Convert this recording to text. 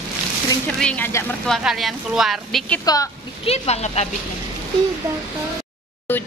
Sering-sering ajak mertua kalian keluar. Dikit kok, dikit banget habisnya. Tidak.